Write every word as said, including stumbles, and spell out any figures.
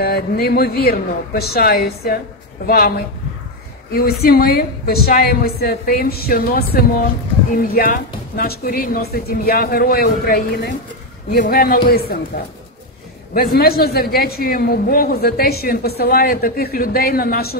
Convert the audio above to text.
Неймовірно пишаюся вами. І усі ми пишаємося тим, що носимо ім'я, наш курінь носить ім'я Героя України Євгена Лисенка. Безмежно завдячуємо Богу за те, що він посилає таких людей на нашу